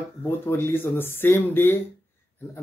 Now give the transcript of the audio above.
Both were released on the same day, and